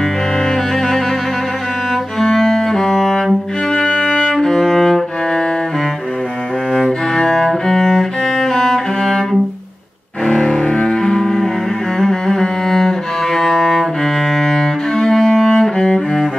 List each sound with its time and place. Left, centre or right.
0.5 s music: centre
2.3 s music: centre
6.7 s music: centre
10.2 s cello: centre